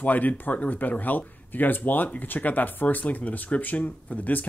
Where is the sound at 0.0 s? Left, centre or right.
Left.